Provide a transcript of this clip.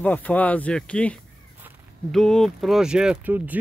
Nova fase aqui do projeto de